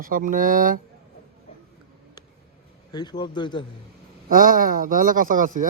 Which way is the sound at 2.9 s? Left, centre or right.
Centre.